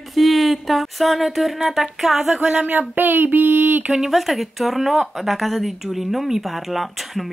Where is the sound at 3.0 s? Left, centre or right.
Right.